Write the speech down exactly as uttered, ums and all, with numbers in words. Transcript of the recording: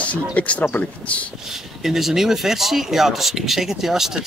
Extra belicht. In deze nieuwe versie, ja, dus ik zeg het juist, het